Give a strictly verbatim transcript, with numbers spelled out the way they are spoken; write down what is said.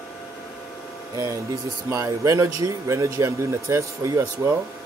And this is my Renogy. Renogy, I'm doing a test for you as well.